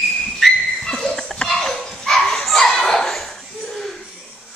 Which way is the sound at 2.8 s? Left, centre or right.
Centre.